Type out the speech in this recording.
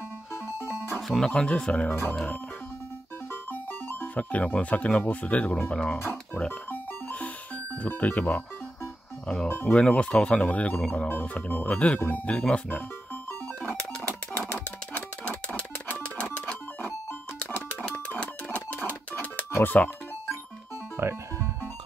そんな感じですよね、なんかね。さっきのこの先のボス出てくるんかな、これ。ずっと行けば。上のボス倒さんでも出てくるんかな、この先の。あ、出てきますね。倒した。はい。